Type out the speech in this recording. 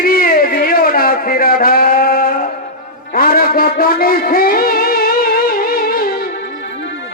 ফিরিয়ে দিও না শ্রীরাধা। আর গত নিশি।